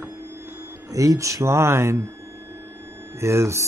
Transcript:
Each line is